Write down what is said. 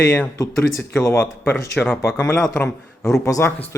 Тут 30 кВт, перша черга по акумуляторам, група захисту.